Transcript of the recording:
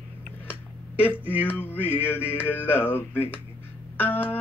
If you really love me,